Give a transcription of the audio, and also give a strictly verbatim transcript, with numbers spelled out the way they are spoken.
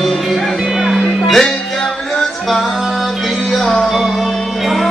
They carried us far beyond.